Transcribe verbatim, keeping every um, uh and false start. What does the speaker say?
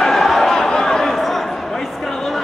Vai escalando.